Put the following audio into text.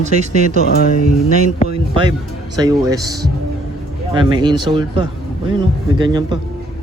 Ang size nito ay 9.5 sa US. Ay, may insole pa. Ayun oh, may ganyan pa.